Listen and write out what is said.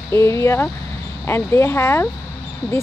area, and they have this.